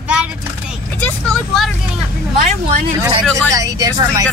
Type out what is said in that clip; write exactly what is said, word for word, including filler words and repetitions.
Bad as you think. It just felt like water getting up your nose. My one in Texas like, that he did for my